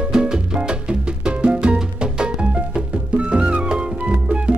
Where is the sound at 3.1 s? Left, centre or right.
Right.